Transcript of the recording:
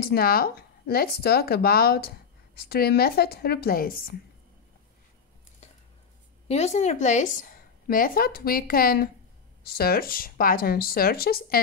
Now let's talk about stream method replace. Using replace method, we can search pattern searches.